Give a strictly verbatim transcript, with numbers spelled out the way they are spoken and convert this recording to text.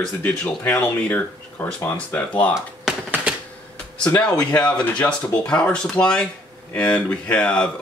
There's the digital panel meter, which corresponds to that block. So now we have an adjustable power supply, and we have